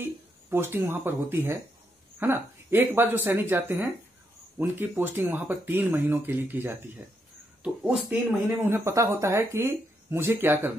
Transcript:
Posting वहां पर होती है, है ना। एक बार जो सैनिक जाते हैं उनकी पोस्टिंग वहां पर 3 महीनों के लिए की जाती है। तो उस 3 महीने में उन्हें पता होता है कि मुझे क्या करना।